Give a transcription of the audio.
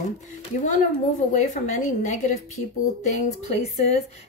You want to move away from any negative people, things, places.